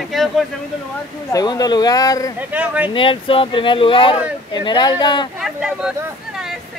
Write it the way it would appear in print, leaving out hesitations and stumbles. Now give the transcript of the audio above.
Me quedo con el segundo lugar, chula. Segundo lugar, Nelson. Primer lugar, Esmeralda. Esta hermosura.